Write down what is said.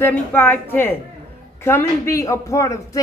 7510. Come and be a part of.